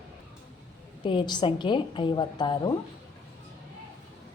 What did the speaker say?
Page ಸಂಖ್ಯೆ 56.